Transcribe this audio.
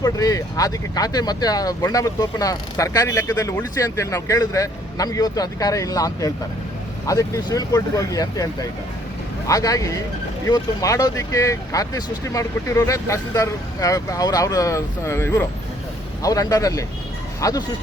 ಕೊಡ್ರಿ, ಅದಕ್ಕೆ ಖಾತೆ ಮತ್ತೆ ಬೊಂಡಾಮದ ತೋಪನ ಸರ್ಕಾರಿ ಲೆಕ್ಕದಲ್ಲಿ ಉಳಿಸಿ ಅಂತೇಳಿ ನಾವು ಕೇಳಿದ್ರೆ ನಮ್ಗೆ ಇವತ್ತು ಅಧಿಕಾರ ಇಲ್ಲ ಅಂತ ಹೇಳ್ತಾರೆ. ಅದಕ್ಕೆ ನೀವು ಸಿವಿಲ್ ಕೋರ್ಟ್ಗೆ ಹೋಗಿ ಅಂತ ಹೇಳ್ತಾ ಇದ್ದಾರೆ. ಹಾಗಾಗಿ ಇವತ್ತು ಮಾಡೋದಕ್ಕೆ ಖಾತೆ ಸೃಷ್ಟಿ ಮಾಡಿಕೊಟ್ಟಿರೋರೇ ತಹಸೀಲ್ದಾರ್, ಅವರ ಇವರು ಅವ್ರ ಅಂಡರಲ್ಲಿ ಅದು ಸೃಷ್ಟಿ.